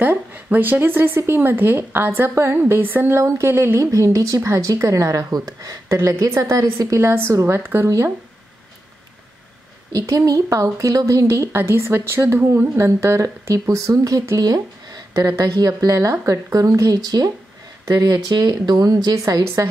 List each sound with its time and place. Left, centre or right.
0.0 s a woman's voice: right
3.2 s a woman's voice: right
5.9 s speech: right
7.0 s a woman's voice: right
9.9 s speech: right
11.6 s a woman's voice: right
12.7 s speech: right
14.3 s speech: right
15.1 s speech: right
19.4 s a woman's voice: right